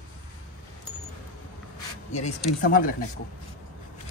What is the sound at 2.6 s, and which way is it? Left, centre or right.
Speech, left.